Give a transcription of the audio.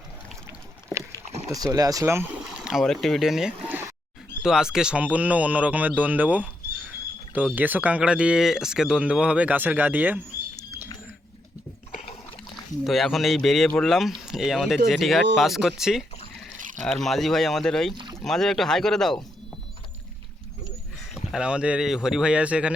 তো চলে আসলাম আবার একটি ভিডিও নিয়ে। তো আজকে সম্পূর্ণ অন্য রকমের দোন দেবো। তো গেছো কাঁকড়া দিয়ে আজকে দোন দেবো হবে গাছের গা দিয়ে। তো এখন এই বেরিয়ে পড়লাম, এই আমাদের জেটি ঘাট পাস করছি। আর মাঝি ভাই আমাদের, ওই মাঝি ভাই একটু হাই করে দাও। আর আমাদের এই হরি ভাই আছে এখানে।